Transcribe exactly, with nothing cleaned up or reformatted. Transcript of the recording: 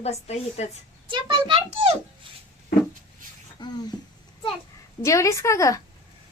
बसतोय इथंच. चप्पल काढ की. चल. जेवलीस का ग?